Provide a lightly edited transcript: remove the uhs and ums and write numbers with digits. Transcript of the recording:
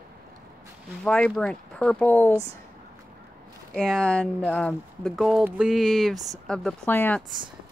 Vibrant purples and the gold leaves of the plants.